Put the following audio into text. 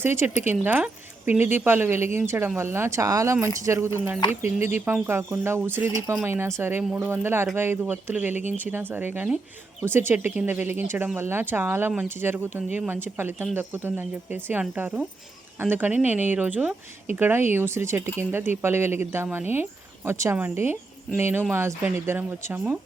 ఉసిరి చెట్టు కింద పిండి దీపాలు వెలిగించడం వల్ల చాలా మంచి జరుగుతుందండి. పిండి దీపం కాకుండా ఉసిరి దీపం అయినా సరే 365 ఒత్తులు వెలిగించినా సరే కానీ ఉసిరి చెట్టు కింద వెలిగించడం వల్ల చాలా మంచి జరుగుతుంది, మంచి ఫలితం దక్కుతుందని చెప్పేసి అంటారు. అందుకని నేను ఈరోజు ఇక్కడ ఈ ఉసిరి చెట్టు కింద దీపాలు వెలిగిద్దామని వచ్చామండి. నేను మా హస్బెండ్ ఇద్దరం వచ్చాము.